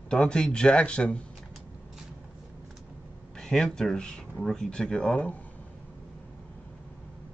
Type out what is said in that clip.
Donte Jackson, Panthers rookie ticket auto.